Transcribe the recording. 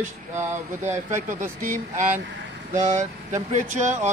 With the effect of the steam and the temperature or